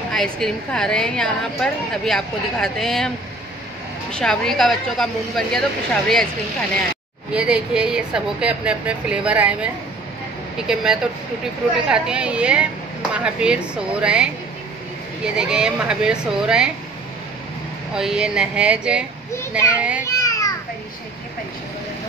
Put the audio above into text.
Ice cream खा रहे हैं यहाँ पर। अभी आपको दिखाते हैं हम। पेशावरी का बच्चों का मूड बन गया तो पेशावरी आइसक्रीम खाने आए। ये देखिए, ये सबों के अपने अपने फ्लेवर आए हुए हैं, ठीक है। मैं तो टूटी फ्रूटी खाती हूँ। ये महावीर सो रहे हैं, ये देखिए ये महावीर सो रहे हैं। और ये नहज है, नहज।